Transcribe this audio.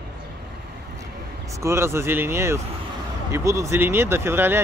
Скоро зазеленеют и будут зеленеть до февраля.